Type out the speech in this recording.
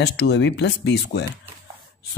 2ab plus b square.